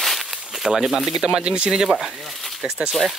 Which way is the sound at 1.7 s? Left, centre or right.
Centre.